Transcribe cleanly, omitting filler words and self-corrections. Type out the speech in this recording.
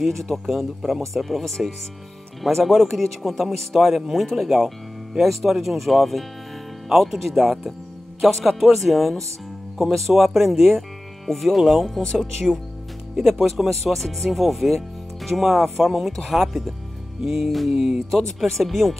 Vídeo tocando para mostrar para vocês. Mas agora eu queria te contar uma história muito legal. É a história de um jovem autodidata que aos 14 anos começou a aprender o violão com seu tio e depois começou a se desenvolver de uma forma muito rápida e todos percebiam.